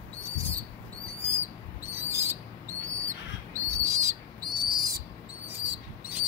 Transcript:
(no speech)